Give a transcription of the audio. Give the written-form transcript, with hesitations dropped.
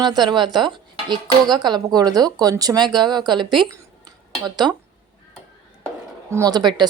తర్వాత ఎక్కువగా కలపకూడదు, కొంచెమేగా కలిపి మొత్తం మూత పెట్టేసుకో.